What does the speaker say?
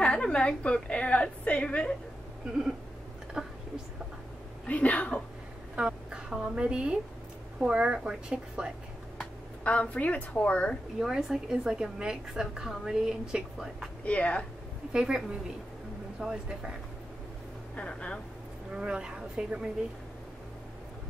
Had a MacBook Air, I'd save it. Oh, you're so ugly. I know. Comedy, horror, or chick flick? For you it's horror. Yours is like a mix of comedy and chick flick. Yeah. Favorite movie? It's always different. I don't know. I don't really have a favorite movie.